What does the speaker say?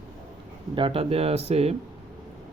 Data দেওয়া আছে।